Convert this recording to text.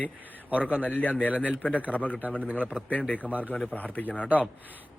അവർക്ക് നല്ല നിലനിൽപ്പിന്റെ കൃപ കിട്ടാൻ വേണ്ടി നിങ്ങൾ പ്രത്യേകം ഡീക്കന്മാർക്ക് വേണ്ടി പ്രാർത്ഥിക്കണം കേട്ടോ.